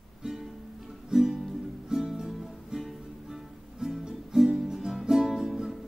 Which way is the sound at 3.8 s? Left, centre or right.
Centre.